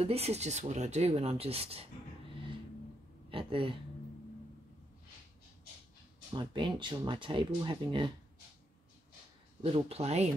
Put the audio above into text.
This is just what I do when I'm just at my bench or my table having a little play.